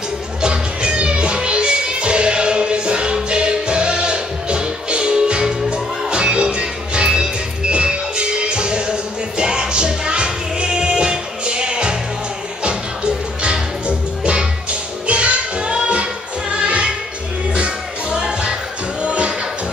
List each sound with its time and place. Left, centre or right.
0.4 s music: right